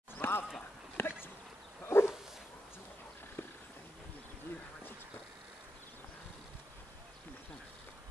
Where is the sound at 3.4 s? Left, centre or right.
Left.